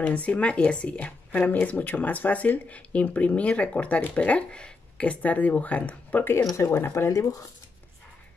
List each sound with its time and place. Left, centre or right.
0.0 s speech: left
6.5 s speech: left